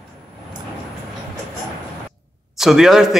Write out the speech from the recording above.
So the other thing